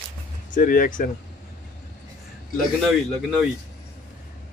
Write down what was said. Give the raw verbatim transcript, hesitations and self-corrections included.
चे रिॲक्शन. लग्नवी लग्नवी.